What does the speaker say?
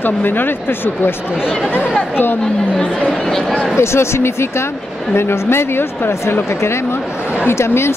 Con menores presupuestos. Eso significa menos medios para hacer lo que queremos y también.